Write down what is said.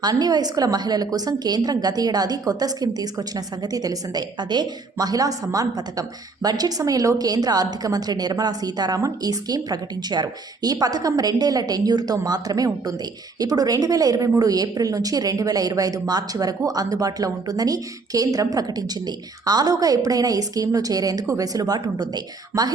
అన్ని వయస్కుల మహిళల కోసం కేంద్రం గత ఏడాది కొత్త స్కీమ్ తీసుకొచ్చిన సంగతి తెలిసిందే. అదే మహిళా సమ్మాన్ పథకం. బడ్జెట్ సమయంలో కేంద్ర ఆర్థిక మంత్రి నిర్మలా సీతారామన్ ఈ స్కీమ్ ప్రకటించారు. ఈ పథకం 2 ఏళ్ల టెన్యూర్తో మాత్రమే ఉంటుంది. ఇప్పుడు 2023 ఏప్రిల్ నుంచి 2025 మార్చి వరకు అందుబాటులో ఉంటుందని కేంద్రం ప్రకటించింది. ఆలోగా ఎప్పుడైనా ఈ స్కీమ్లో చేరేందుకు వెసులుబాటు ఉంటుంది.